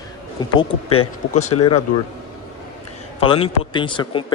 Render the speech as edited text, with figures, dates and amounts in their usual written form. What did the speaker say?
Com pouco pé, pouco acelerador. Falando em potência com pé.